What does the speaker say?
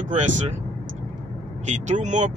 Aggressor. He threw more